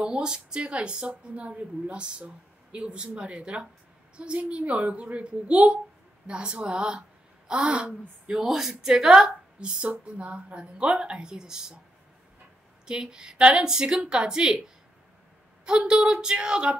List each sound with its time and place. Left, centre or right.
0.0 s a woman's voice: centre
8.4 s a woman's voice: centre
12.8 s a woman's voice: centre
15.6 s a woman's voice: centre